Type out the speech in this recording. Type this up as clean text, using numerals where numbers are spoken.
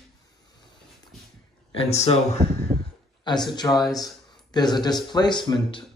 And so as it dries, there's a displacement.